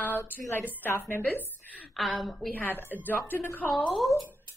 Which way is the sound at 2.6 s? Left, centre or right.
Left.